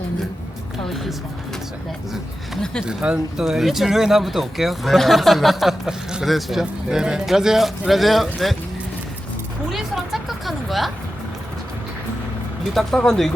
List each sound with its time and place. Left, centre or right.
0.9 s speech: centre
2.8 s speech: centre
9.7 s speech: centre
13.0 s speech: centre